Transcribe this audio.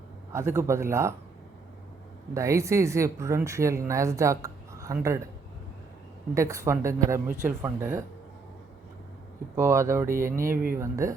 அதுக்கு பதிலாக இந்த ICICI Prudential Nasdaq 100 index ஃபண்டுங்கிற mutual fund இப்போது அதோடைய என்ஏவி வந்து.